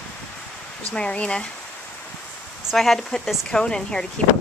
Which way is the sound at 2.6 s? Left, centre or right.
Centre.